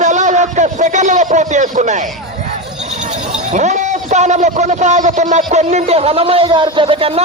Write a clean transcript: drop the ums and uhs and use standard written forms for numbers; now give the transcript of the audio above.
1 సెకండ్లలో పూర్తి చేసుకున్నాయి. మూడో స్థానంలో కొనసాగుతున్న కొన్నింటి హనుమయ్య గారి జత కన్నా.